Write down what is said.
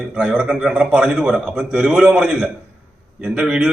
ഡ്രൈവറെ കണ്ട് രണ്ടെണ്ണം പറഞ്ഞിട്ട് പോരാ. അപ്പം തെറി പോലും അവൻ പറഞ്ഞില്ല. എന്റെ വീഡിയോ.